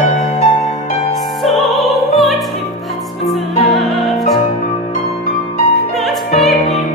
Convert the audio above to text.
So what if that's what's left? That may be.